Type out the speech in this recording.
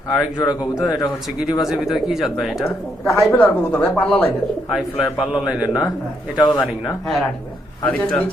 আরেক জোড়া কবুতর, এটা হচ্ছে গিরিবাজের ভিতরে কি জাত ভাই এটা? এটা হাই ফ্লায়ার কবুতর ভাই, পাল্লা লাইনের। হাই ফ্লায়ার পাল্লা লাইনের না? হ্যাঁ। এটাও রানিং না? হ্যাঁ, রানিং ভাই। আরেকটা।